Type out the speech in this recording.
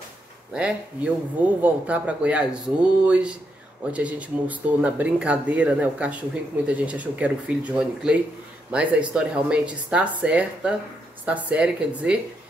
Né? E eu vou voltar para Goiás hoje, onde a gente mostrou na brincadeira, né, o cachorrinho que muita gente achou que era o filho de Roniclay, mas a história realmente está certa, está séria, quer dizer.